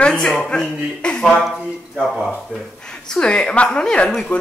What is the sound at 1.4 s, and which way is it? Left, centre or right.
Speech, centre.